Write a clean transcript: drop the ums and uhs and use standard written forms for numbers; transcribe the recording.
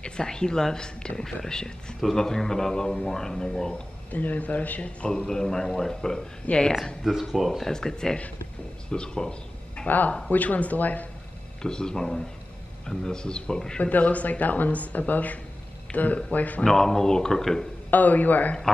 It's that he loves doing photo shoots. There's nothing that I love more in the world than doing photo shoots. Other than my wife, but it's this close. That was good save. It's this close. Wow. Which one's the wife? This is my wife. And this is photo shoot. But that looks like that one's above the wife one. No, I'm a little crooked. Oh, you are?